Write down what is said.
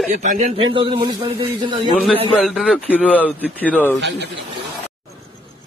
ଏ ପାଣ୍ଡିଆନ ଫେନ୍ ଦଉଛନ୍ତି, ମ୍ୟୁନିସିପାଲିଟି ଦେଇଛନ୍ତି। ମ୍ୟୁନିସିପାଲିଟିରେ କ୍ଷୀର ଆଉଛି, କ୍ଷୀର ଆଉଛି।